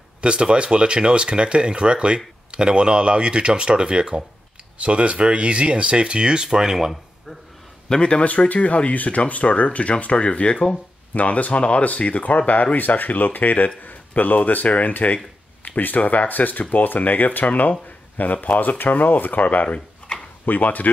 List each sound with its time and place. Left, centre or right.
0.2 s speech: right
7.9 s speech: left
8.3 s speech: left
11.1 s speech: left
20.4 s speech: left